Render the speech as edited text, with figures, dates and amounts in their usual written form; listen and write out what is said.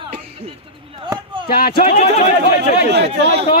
4 6 6 6 6 6।